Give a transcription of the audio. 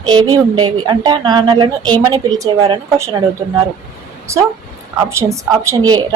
ఏవి ఉండేవి? అంటే ఆ నాణాలను ఏమని పిలిచేవారని క్వశ్చన్ అడుగుతున్నారు. So options: option A.